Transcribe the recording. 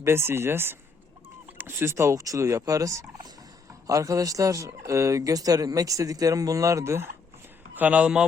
Besleyeceğiz. Süs tavukçuluğu yaparız. Arkadaşlar, göstermek istediklerim bunlardı. Kanalıma